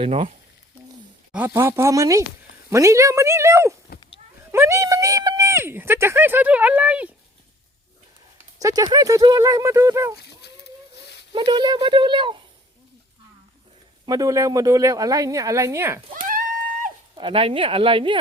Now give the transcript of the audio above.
เลยเนาะ พอพอพอมานี่ มานี่เร็ว มานี่เร็ว มานี่ มานี่ มานี่ ฉันจะให้เธอดูอะไร ฉันจะให้เธอดูอะไร มาดูเร็ว มาดูเร็ว มาดูเร็ว มาดูเร็ว มาดูเร็ว อะไรเนี่ย อะไรเนี่ย อะไรเนี่ย อะไรเนี่ย